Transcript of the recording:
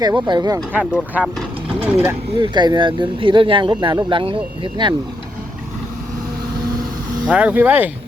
กล้บ่ไปเพื่อนข้านโดดข้ามนี่แหละอยู่ไกลเนี่ยเดี๋ยวพี่เดินยางลบหน้าลบหลังเฮ็ดงาน ไปลูกพี่ไป